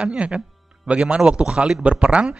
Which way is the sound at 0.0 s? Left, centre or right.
Right.